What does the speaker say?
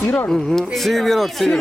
CV road, CV.